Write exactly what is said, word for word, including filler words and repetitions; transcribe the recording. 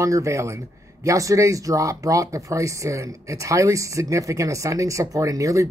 Valid. Yesterday's drop brought the price to its highly significant ascending support and nearly